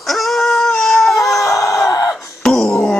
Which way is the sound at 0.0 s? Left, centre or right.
Centre.